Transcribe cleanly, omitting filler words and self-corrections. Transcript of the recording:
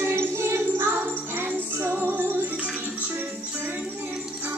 Him out, and so the teacher turned him out.